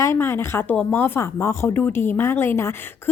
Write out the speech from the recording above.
ได้มานะคะ ตัวหม้อฝาหม้อเขาดูดีมากเลยนะคือ